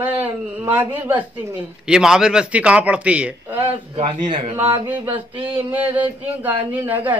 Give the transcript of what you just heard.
मैं महावीर बस्ती में। ये महावीर बस्ती कहाँ पड़ती है? गांधीनगर। महावीर बस्ती में रहती हूँ, गांधीनगर।